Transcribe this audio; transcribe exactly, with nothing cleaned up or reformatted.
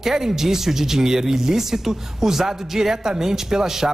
Qualquer indício de dinheiro ilícito usado diretamente pela chapa.